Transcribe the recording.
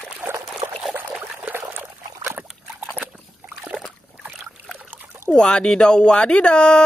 Wadidaw, wadidaw.